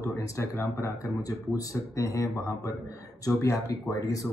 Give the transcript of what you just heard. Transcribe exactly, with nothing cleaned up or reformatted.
तो इंस्टाग्राम पर आकर मुझे पूछ सकते हैं, वहाँ पर जो भी आपकी क्वेरीज हो।